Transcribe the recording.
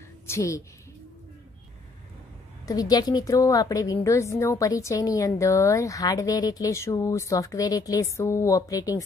છે. તો વિદ્યાર્થી મિત્રો, આપણે વિન્ડોઝનો પરિચયની અંદર હાર્ડવેર એટલે શું, સોફ્ટવેર એટલે શું, ઓપરેટિંગ